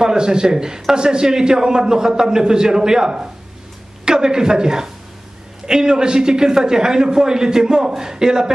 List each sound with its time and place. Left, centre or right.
0.0 s a man's voice: right